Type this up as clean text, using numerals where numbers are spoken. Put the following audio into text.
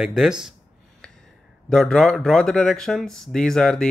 Like this. Draw the directions. These are the